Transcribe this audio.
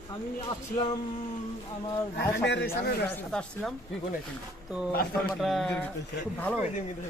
আমি আসছিলাম আমার ভাইয়ের সাথে আসছিলাম। তো শর্মাটা খুব ভালো।